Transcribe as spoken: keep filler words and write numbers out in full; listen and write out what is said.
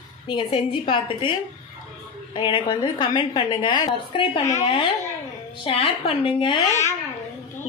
நீங்கள் செஞ்சு பார்த்துட்டு எனக்கு வந்து கமெண்ட் பண்ணுங்கள், சப்ஸ்கிரைப் பண்ணுங்கள், ஷேர் பண்ணுங்கள்.